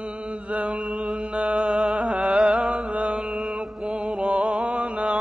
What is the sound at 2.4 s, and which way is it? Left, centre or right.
Mantra, right.